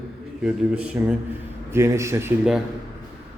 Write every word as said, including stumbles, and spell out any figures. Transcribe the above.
Gördüyünüz kimi geniş şəkildə.